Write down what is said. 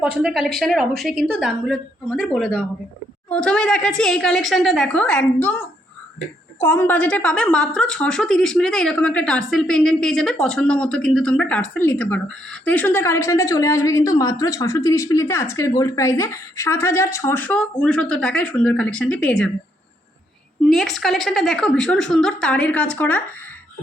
পছন্দের কালেকশানের অবশ্যই কিন্তু দামগুলো তোমাদের বলে দেওয়া হবে। প্রথমেই দেখাচ্ছি এই কালেকশানটা। দেখো, একদম কম বাজেটে পাবে, মাত্র 630 মিলিতে এরকম একটা টার্সেল পেন্ডেন্ট পেয়ে যাবে। পছন্দ মতো কিন্তু তোমরা টার্সেল নিতে পারো। তো এই সুন্দর কালেকশানটা চলে আসবে কিন্তু মাত্র 630 মিলিতে। আজকের গোল্ড প্রাইসে 7669 টাকায় সুন্দর কালেকশানটি পেয়ে যাবে। নেক্সট কালেকশানটা দেখো, ভীষণ সুন্দর তারের কাজ করা।